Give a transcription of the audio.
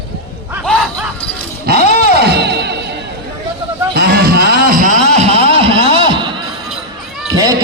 ఆ! ఆహాహాహాహా. కేక.